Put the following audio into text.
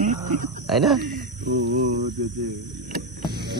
होइन? हो, त्यो चाहिँ।